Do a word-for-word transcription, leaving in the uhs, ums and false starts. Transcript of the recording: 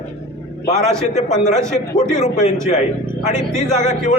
बाराशे ते पंधराशे कोटी रुपयांची आहे आणि ती जागा केवळ.